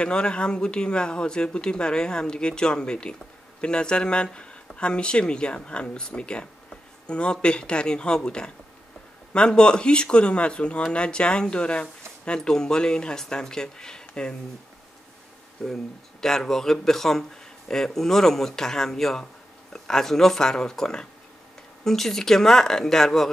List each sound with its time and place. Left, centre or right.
0.0 s speech: centre
15.6 s speech: centre